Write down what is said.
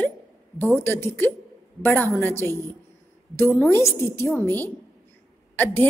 बहुत अधिक बड़ा होना चाहिए। दोनों ही स्थितियों में अध्ययन।